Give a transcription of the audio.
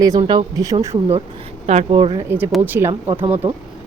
জোনটাও ভীষণ সুন্দর। তারপর এই যে বলছিলাম কথা মতো।